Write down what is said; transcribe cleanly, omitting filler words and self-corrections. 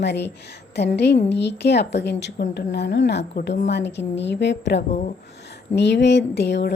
మరి తండ్రి నీకే అప్పగించుకుంటున్నాను. నా కుటుంబానికి నీవే ప్రభు, నీవే దేవుడు.